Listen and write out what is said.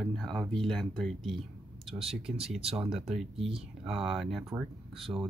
VLAN 30. So as you can see, it's on the 30 network. So